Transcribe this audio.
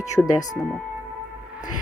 Чудесному.